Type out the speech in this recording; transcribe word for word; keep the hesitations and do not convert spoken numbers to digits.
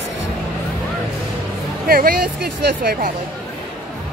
Here, we're gonna scooch this way probably.